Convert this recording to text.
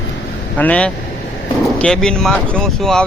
અને કેબિનમાં શું શું આવે.